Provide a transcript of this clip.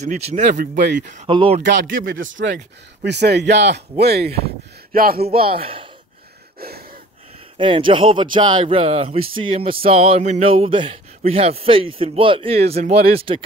In each and every way. Oh, Lord God, give me the strength. We say Yahweh, Yahuwah, and Jehovah Jireh. We see and we saw and we know that we have faith in what is and what is to